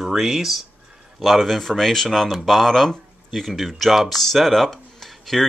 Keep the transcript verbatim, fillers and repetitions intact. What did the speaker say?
Grease. A lot of information on the bottom. You can do job setup. Here.